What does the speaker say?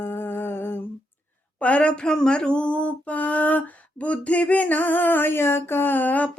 ಪರಬ್ರಹ್ಮರೂಪ ಬುದ್ಧಿ ವಿನಾಯಕ.